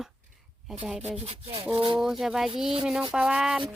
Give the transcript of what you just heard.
อยากจะให้เบิ่งโอ้สบายดีแม่น้องปาวาน